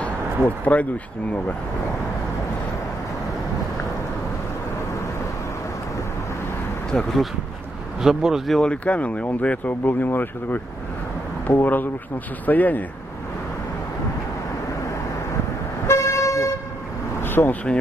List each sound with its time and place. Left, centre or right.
0.7 s speech: centre
6.9 s speech: centre
8.0 s speech: centre
8.5 s speech: centre
15.9 s vehicle: left
17.2 s vehicle: left